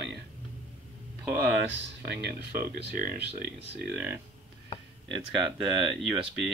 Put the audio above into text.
Plus, if I can get into focus here so you can see there, it's got the USB.